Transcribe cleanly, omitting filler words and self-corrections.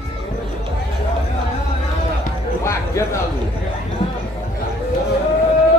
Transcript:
Kaget aku.